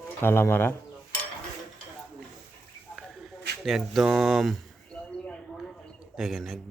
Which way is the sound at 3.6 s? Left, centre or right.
Centre.